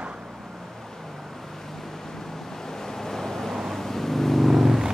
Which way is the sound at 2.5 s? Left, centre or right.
Centre.